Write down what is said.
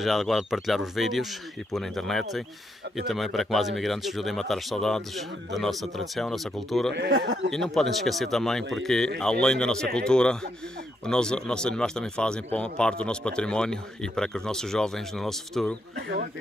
Já agora de partilhar os vídeos e pôr na internet e também para que mais imigrantes ajudem a matar as saudades da nossa tradição, nossa cultura. E não podem se esquecer também porque, além da nossa cultura, os nossos animais também fazem parte do nosso património e para que os nossos jovens, no nosso futuro,